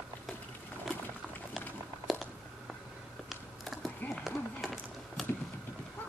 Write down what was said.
Oh my goodness, what was that?